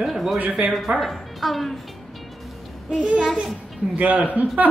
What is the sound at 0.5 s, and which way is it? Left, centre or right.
Speech, right.